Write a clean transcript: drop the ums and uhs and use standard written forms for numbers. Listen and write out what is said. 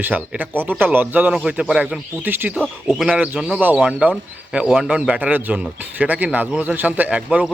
বিশাল। এটা কতটা লজ্জাজনক হইতে পারে একজন প্রতিষ্ঠিত ওপেনারের জন্য বা ওয়ান ডাউন ব্যাটারের জন্য, সেটা কি নাজমুল হোসেন শান্ত একবার?